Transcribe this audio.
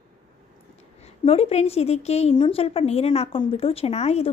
ನೋಡಿ ಫ್ರೆಂಡ್ಸ್, ಇದಕ್ಕೆ ಇನ್ನೊಂದು ಸ್ವಲ್ಪ ನೀರನ್ನು ಹಾಕ್ಕೊಂಡ್ಬಿಟ್ಟು ಚೆನ್ನಾಗಿ ಇದು.